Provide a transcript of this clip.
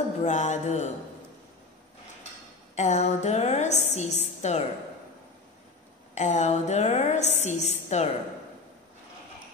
Brother, elder sister, elder sister.